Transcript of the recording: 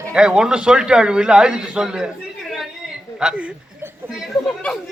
ஏய், ஒண்ணு சொல்லிட்டு அழுவு, இல்ல அழுதுட்டு சொல்லு.